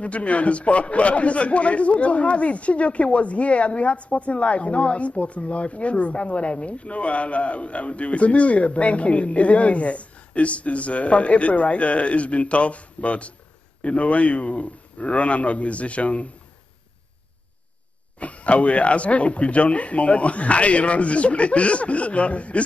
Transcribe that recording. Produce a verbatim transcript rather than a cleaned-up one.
Putting me on the spot. But it's okay. I just want to have it. Chijioke was here and we had Sporting Life. You know, And we had Sporting Life, true. you understand what I mean? No, I'll, I will deal with it. It's a new year, Ben. Thank you. I mean, It's a new year. It's, it's, uh, From April, right? it, Uh, it's been tough, but you know, when you run an organization, I will ask Uncle John Momo how he runs this place. But it's